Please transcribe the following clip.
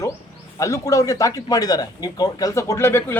ಅಲ್ಲೂ ಕೂಡ ಅವ್ರಿಗೆ ತಾಕೀತ್ ಮಾಡಿದ್ದಾರೆ, ನೀವು ಕೆಲಸ ಕೊಡಲೇಬೇಕು. ಇಲ್ಲ.